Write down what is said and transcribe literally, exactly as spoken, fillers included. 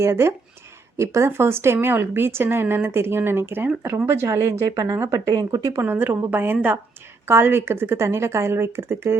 தெரியாது. இப்போ தான் ஃபர்ஸ்ட் டைமே அவளுக்கு பீச்சுன்னா என்னென்னு தெரியும்னு நினைக்கிறேன். ரொம்ப ஜாலியாக என்ஜாய் பண்ணாங்க. பட் என் குட்டி பொண்ணு வந்து ரொம்ப பயந்தா, கால் வைக்கிறதுக்கு, தண்ணியில் கால் வைக்கிறதுக்கு.